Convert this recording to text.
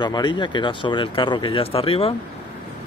Amarilla que irá sobre el carro que ya está arriba.